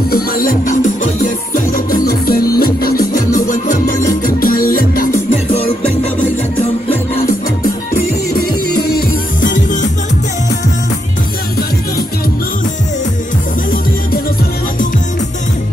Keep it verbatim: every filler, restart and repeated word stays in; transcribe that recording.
Tu maleta, oye, espero que no se meta. Ya no aguantamos la cantaleta, mejor venga, baila champeta. Ánimo Pantera, Alvarito Canole, melodía que no sale de tu mente.